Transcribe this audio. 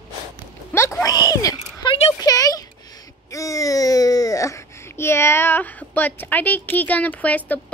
McQueen, are you okay? Yeah, but I think he's gonna press the